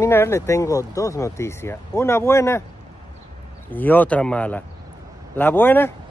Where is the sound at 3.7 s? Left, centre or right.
Centre.